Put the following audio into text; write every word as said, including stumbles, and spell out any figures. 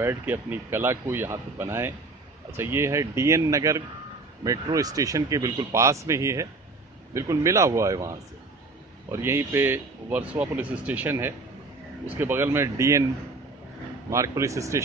बैठ के अपनी कला को यहाँ पे बनाएं। अच्छा, ये है डीएन नगर मेट्रो स्टेशन के बिल्कुल पास में ही है, बिल्कुल मिला हुआ है वहाँ से। और यहीं पे वर्सोवा पुलिस स्टेशन है, उसके बगल में डीएन मार्ग पुलिस स्टेशन।